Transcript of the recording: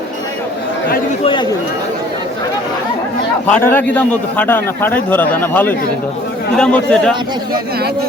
ফাটাটা কি দাম বলতো? ফাটা না, ফাটাই ধরা যায় না, ভালোই তো কিন্তু। কি দাম বলছে এটা?